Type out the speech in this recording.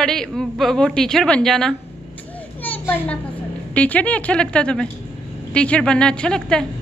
बड़ी वो टीचर बन जाना। नहीं बनना पसंद। टीचर नहीं अच्छा लगता तुम्हें? टीचर बनना अच्छा लगता है?